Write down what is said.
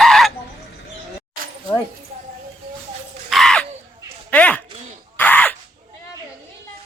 એ.